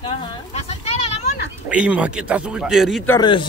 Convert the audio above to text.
Ajá. ¿Está soltera la mona? Y más que está solterita recién.